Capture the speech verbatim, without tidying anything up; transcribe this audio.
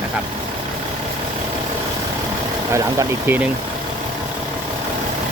นะครับ ถอยหลังก่อนอีกทีหนึ่ง